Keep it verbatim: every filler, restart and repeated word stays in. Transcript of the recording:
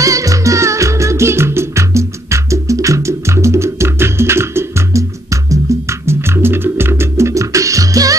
Elu n'olulu gị.